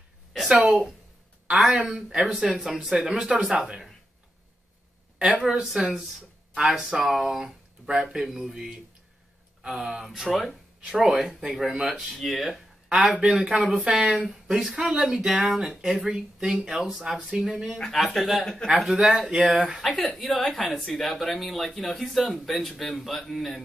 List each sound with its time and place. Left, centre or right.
0.5 s a woman's voice: right; by 3.9 s centre
5.2 s speech: centre
9.6 s speech: centre
12.9 s speech: centre
14.8 s speech: centre
17.9 s speech: centre
18.4 s speech: centre
18.9 s speech: centre
19.4 s speech: right
19.7 s speech: centre